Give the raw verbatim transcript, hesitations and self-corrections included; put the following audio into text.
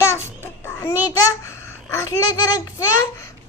असतात आणि इथं असले तर.